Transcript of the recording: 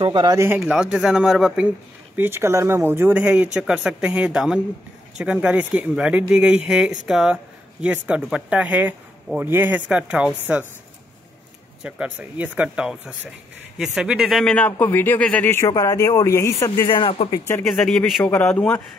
Show करा दिए हैं। लास्ट डिज़ाइन हमारे पास pink peach colour में मौजूद है, ये चेक कर सकते हैं। दामन चिकनकारी इसकी एम्ब्रॉयडरी दी गई है, इसका ये इसका दुपट्टा है और ये है इसका ट्राउजर्स, चेक कर सकते हैं, ये इसका ट्राउजर्स है। ये सभी डिज़ाइन मैंने आपको वीडियो के ज़रिए शो करा दिए और यही सब डिज़ाइन आपको पिक्चर के ज़रिए भी शो करा दूंगा।